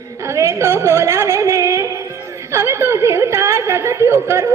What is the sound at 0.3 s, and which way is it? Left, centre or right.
A woman's voice, right.